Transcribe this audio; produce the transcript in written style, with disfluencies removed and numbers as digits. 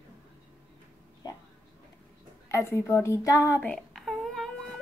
Yeah. Everybody dab it.